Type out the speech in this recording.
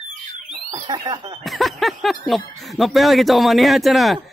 Ngepel Kicau Mania cenah.